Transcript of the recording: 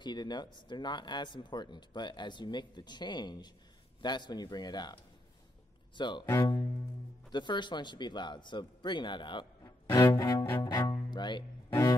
Repeated notes, they're not as important, but as you make the change, that's when you bring it out. So the first one should be loud, so bring that out, right?